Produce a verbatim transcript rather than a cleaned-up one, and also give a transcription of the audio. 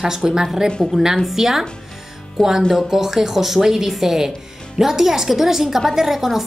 Asco y más repugnancia cuando coge Josué y dice: no, tía, es que tú eres incapaz de reconocer.